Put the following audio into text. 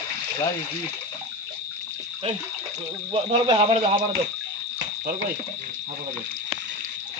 গাড়ি কি? এই ফারুক ভাই, হাবারা দাও, হাবারা দাও। ফারুক ভাই, হাবারা দাও।